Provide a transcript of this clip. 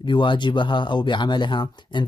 بواجبها أو بعملها. In.